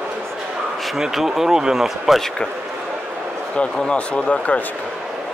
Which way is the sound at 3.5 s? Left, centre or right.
Centre.